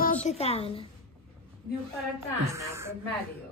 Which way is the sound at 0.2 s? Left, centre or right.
Centre.